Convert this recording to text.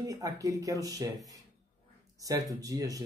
Aquele que era o chefe. Certo dia,